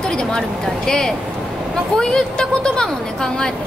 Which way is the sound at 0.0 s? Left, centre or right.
Centre.